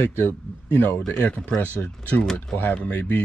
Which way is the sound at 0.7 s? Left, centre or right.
Left.